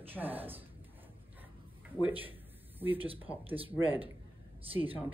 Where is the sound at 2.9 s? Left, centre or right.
Right.